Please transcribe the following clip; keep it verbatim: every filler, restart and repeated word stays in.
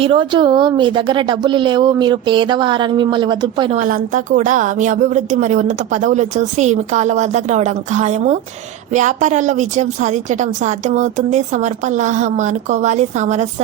ఈరోజు మీ దగ్గర డబ్బులు లేవు, మీరు పేదవారని మిమ్మల్ని వదిలిపోయిన వాళ్ళంతా కూడా మీ అభివృద్ధి మరియు ఉన్నత పదవులు చూసి మీ కాళ్ళ వద్దకు రావడం ఖాయము. వ్యాపారాల్లో విజయం సాధించడం సాధ్యమవుతుంది. సమర్పణ మానుకోవాలి. సామరస్య.